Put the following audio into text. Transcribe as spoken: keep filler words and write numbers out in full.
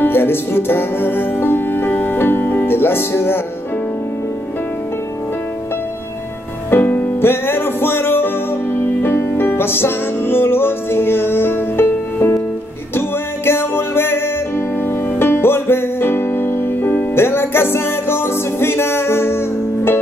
Y a disfrutar de la ciudad. Pero fueron pasando los días y tuve que volver, volver de la casa de Josefina.